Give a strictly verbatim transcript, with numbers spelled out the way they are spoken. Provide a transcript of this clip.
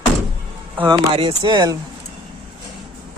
હવે મારી સેલ.